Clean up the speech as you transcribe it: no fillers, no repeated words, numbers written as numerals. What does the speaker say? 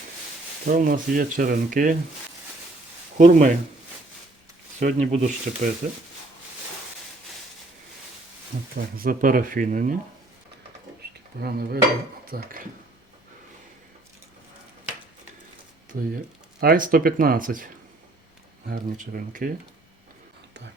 То у нас є черенки хурми. Сьогодні буду щепити. Отак, запарафінені. Трошки погано видно. Отак. То є Ай-115. Гарні черенки. Так.